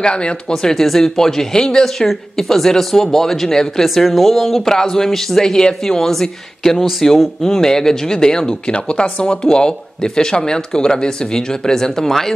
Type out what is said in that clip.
Pagamento, com certeza ele pode reinvestir e fazer a sua bola de neve crescer no longo prazo. O MXRF11, que anunciou um mega dividendo, que na cotação atual de fechamento que eu gravei esse vídeo representa mais